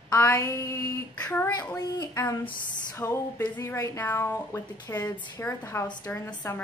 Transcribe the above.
I currently am so busy right now with the kids here at the house during the summer.